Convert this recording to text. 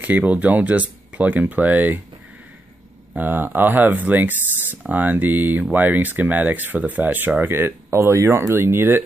Cable, don't just plug and play. I'll have links on the wiring schematics for the Fatshark. Although you don't really need it.